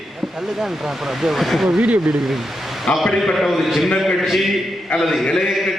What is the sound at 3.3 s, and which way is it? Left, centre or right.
A man's voice, centre.